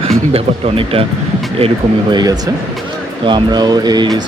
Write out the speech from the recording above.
ব্যাপারটা অনেকটা এরকমই হয়ে গেছে। তো আমরাও এই।